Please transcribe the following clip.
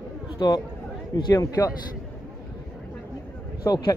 Stop. Museum cuts. It's all kit.